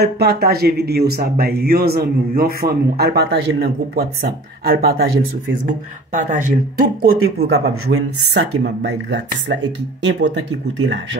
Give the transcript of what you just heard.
Al pataje videyo sa bay yon zanmi w, yon fanmi w, al pataje l nan gwoup WhatsApp, al pataje l sou Facebook, pataje l tout kote pou yo kapab jwenn sa ke m ap bay gratis la e ki enpòtan, ki koute lajan.